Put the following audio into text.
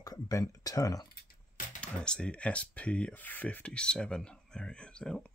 Bent Turner. And it's the SP57. There it is. Oh,